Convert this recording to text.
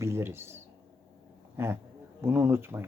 He, bunu unutmayın.